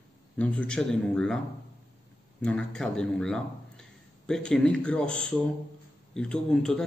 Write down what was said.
Non succede nulla, non accade nulla, perché nel grosso il tuo punto.